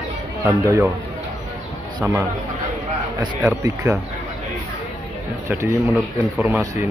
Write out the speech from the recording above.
Handoyo sama SR3. Jadi menurut informasi